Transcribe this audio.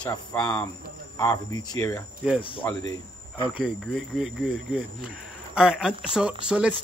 Of Harvey Beach area. Yes. To holiday. Okay, great, great, great, great. All right, and so let's